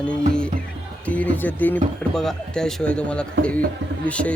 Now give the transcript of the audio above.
आणि तिन्हीचे तिन्ही पार्ट बघा, त्याशिवाय तुम्हाला काही विषय.